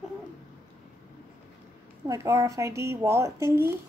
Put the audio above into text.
like RFID wallet thingy.